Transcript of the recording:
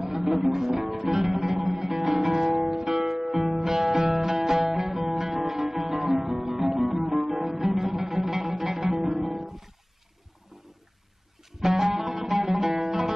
(no speech)